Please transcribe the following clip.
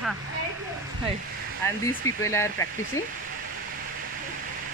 Hi. And these people are practicing.